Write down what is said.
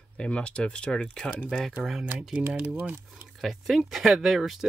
They must have started cutting back around 1991. I think that they were still